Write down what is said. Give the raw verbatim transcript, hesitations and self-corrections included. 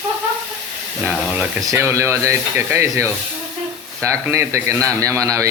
ના, ઓલા કે સેવ લેવા જાય કે કઈ સેવ, શાક નહીં? તો કે ના, મહેમાન આવે.